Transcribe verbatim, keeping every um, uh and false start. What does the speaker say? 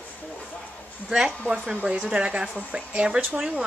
Black boyfriend blazer that I got from Forever twenty-one.